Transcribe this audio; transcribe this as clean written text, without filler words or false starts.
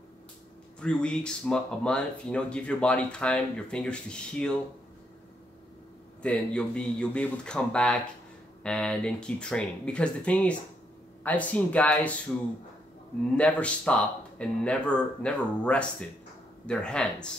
3 weeks, a month, you know, give your body time, your fingers to heal. Then you'll be able to come back and then keep training. Because the thing is, I've seen guys who never stopped and never rested their hands.